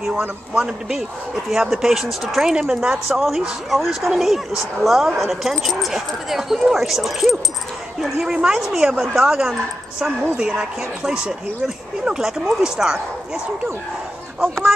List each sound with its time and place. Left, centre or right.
0.6 s speech: centre
2.5 s speech: centre
3.2 s speech: centre
8.2 s speech: centre
14.4 s speech: centre